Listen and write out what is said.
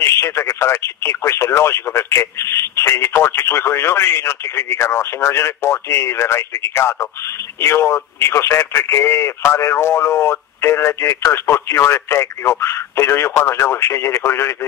Scelta che farà il CT, questo è logico, perché se li porti tu i corridori non ti criticano, se non glieli porti verrai criticato. Io dico sempre che fare il ruolo del direttore sportivo e del tecnico, vedo io quando devo scegliere i corridori per